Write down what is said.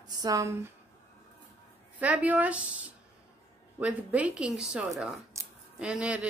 Some Fabuless with baking soda, and it